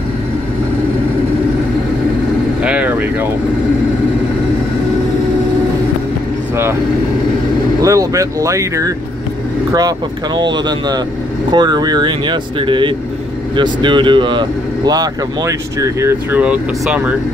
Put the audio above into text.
There we go. It's a little bit lighter crop of canola than the quarter we were in yesterday, just due to a lack of moisture here throughout the summer.